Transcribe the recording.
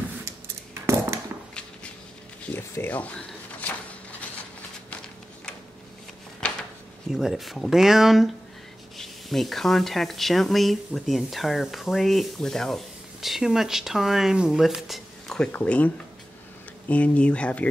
Be a fail. You let it fall down. Make contact gently with the entire plate without too much time. Lift quickly, and you have your